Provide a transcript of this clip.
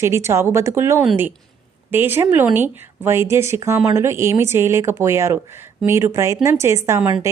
చెడి చావు బతుకుల్లో ఉంది. దేశంలోని వైద్య శిఖామణులు ఏమీ చేయలేకపోయారు. మీరు ప్రయత్నం చేస్తామంటే.